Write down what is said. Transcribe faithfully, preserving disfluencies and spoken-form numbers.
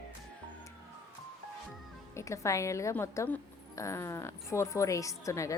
ఇట్లా ఫైనల్గా మొత్తం ఫోర్ ఫోర్ వేస్తున్నా కదా.